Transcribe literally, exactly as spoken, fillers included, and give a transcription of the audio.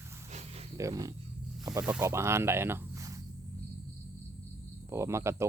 เริ่มเอาไปประกอบอาหารได้เนาะ เพราะว่ามันก็ตก